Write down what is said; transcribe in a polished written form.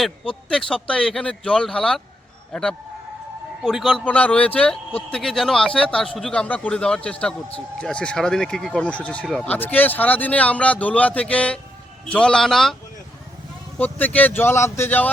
প্রত্যেক সপ্তাহে এখানে জল ঢালার একটা পরিকল্পনা রয়েছে, প্রত্যেকে যেন আসে তার সুযোগ আমরা করে দেওয়ার চেষ্টা করছি। আজকে সারাদিনে কি কি কর্মসূচি ছিল আপনাদের? আজকে সারাদিনে আমরা দোলুয়া থেকে জল আনা, প্রত্যেকে জল আনতে যাওয়া।